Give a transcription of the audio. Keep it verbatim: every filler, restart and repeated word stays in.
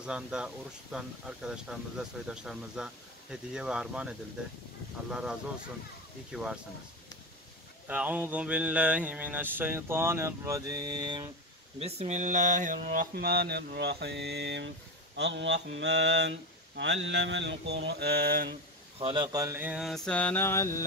Ramazan'da oruç tutan arkadaşlarımıza, soydaşlarımıza hediye ve armağan edildi. Allah razı olsun. İyi ki varsınız. أعوذ بالله من الشيطان الرجيم. بسم الله الرحمن الرحيم. الرحمن علم القرآن خلق الإنسان علم.